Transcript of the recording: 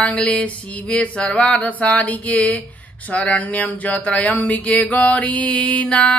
मांगले शिवे सर्वार्थ साधिके शरण्यं च त्रयंबिके गौरी।